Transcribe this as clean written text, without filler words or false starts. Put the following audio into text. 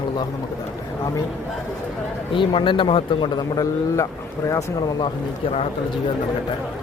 അള്ളാഹു നമുക്ക് തരട്ടെ. ആമീൻ. ഈ മണ്ണിന്റെ മഹത്വം കൊണ്ട് നമ്മുടെ എല്ലാ പ്രയാസങ്ങളും അള്ളാഹു നീക്കി റാഹത്തുള്ള ജീവിതം നൽകട്ടെ.